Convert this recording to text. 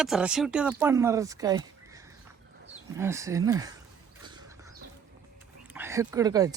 कचरा शेवटी आता पडणारच काय असं आहे ना. इकडं काय.